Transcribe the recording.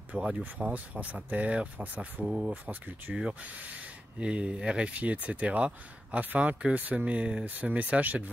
Radio France, France Inter, France Info, France Culture et RFI, etc., afin que ce message, cette